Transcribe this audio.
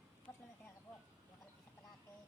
Apat man na sila kabuok. Isa ka laki.